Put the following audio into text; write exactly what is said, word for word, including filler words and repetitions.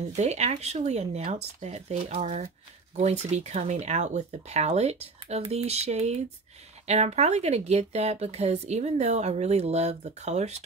They actually announced that they are going to be coming out with the palette of these shades. And I'm probably gonna get that because even though I really love the color